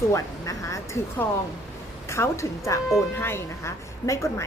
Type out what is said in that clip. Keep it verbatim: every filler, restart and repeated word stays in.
ส่วนนะคะถือครองเขาถึงจะโอนให้นะคะ ในกฎหมาย